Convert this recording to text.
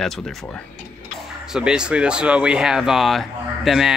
That's what they're for. So basically this is what we have them at.